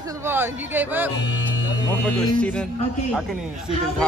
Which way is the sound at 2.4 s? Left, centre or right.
Centre.